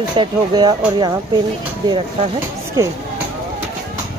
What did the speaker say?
Set हो गया और यहाँ पे दे रखा है स्केल।